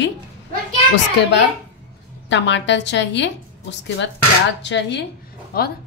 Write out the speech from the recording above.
उसके बाद टमाटर चाहिए, उसके बाद प्याज चाहिए और।